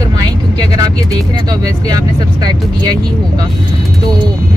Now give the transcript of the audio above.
करवाएं, क्योंकि अगर आप ये देख रहे हैं तो ऑब्वियसली आपने सब्सक्राइब तो किया ही होगा। तो।